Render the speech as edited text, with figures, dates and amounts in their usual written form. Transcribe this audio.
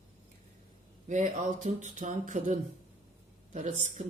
Ve altın tutan kadın, para sıkıntı.